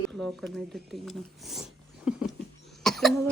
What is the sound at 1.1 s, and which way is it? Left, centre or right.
Speech, centre.